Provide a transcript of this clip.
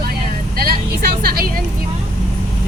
Dala, isang sa ay, ang.